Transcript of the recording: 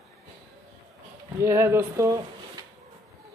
ये है दोस्तों।